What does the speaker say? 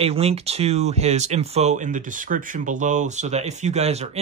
A link to his info in the description below so that if you guys are